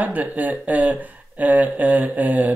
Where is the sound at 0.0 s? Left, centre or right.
Right.